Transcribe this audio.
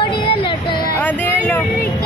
അതേല്ലോ.